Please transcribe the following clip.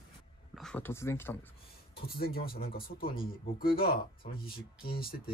ラフは突然来たんですか？突然来ました。なんか外に僕がその日出勤してて。